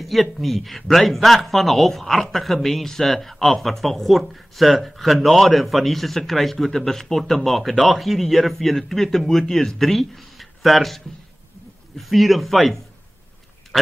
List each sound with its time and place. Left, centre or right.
0.0 s a man's voice: centre
12.0 s a man's voice: centre